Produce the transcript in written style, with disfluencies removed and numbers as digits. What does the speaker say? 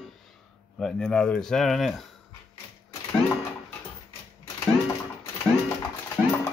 Letting you know that it's there, isn't it?